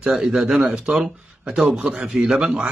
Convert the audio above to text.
إذا دنا إفطاره أتاه بقدح فيه لبن.